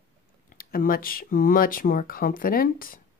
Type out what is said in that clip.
I'm much, much more confident.